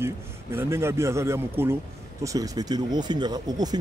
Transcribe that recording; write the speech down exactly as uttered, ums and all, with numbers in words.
Mais na ndenge abien, aza ya mokolo, to se respecter. Donc okofingaka.